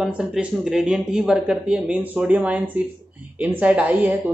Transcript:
Concentration gradient ही work करती है। Mean sodium ion सिर्फ इनसाइड I है तो।